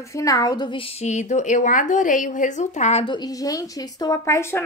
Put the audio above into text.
Final do vestido, eu adorei o resultado e, gente, estou apaixonada.